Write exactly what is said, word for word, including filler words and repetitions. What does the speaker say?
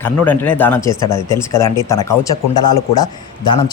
కర్ణుడు అంటేనే దానం చేస్తాడు, అది తెలుసు కదండి. తన కవచ కుండలాలు కూడా దానం.